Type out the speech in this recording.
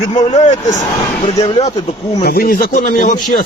Відмовляєтесь пред'являти документи. Да вы незаконно меня вообще.